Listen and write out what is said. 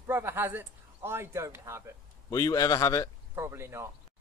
Brother has it, I don't have it. Will you ever have it? Probably not.